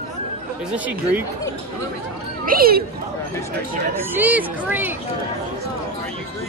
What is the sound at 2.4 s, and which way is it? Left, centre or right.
Speech, right.